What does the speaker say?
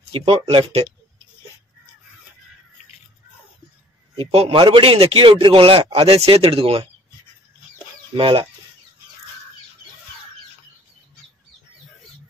இப்போ லெஃப்ட்டு. இப்போ மறுபடியும் இந்த கீழே விட்டுருக்கோம்ல, அதை சேர்த்து எடுத்துக்கோங்க மேலே.